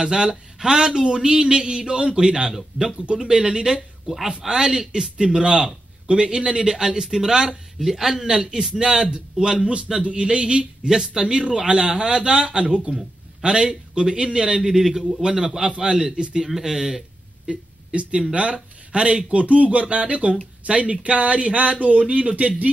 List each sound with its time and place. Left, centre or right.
0.0 s speech: centre
2.8 s speech: right
3.1 s speech: centre
9.9 s speech: centre
10.2 s speech: right
14.7 s speech: centre
17.5 s speech: right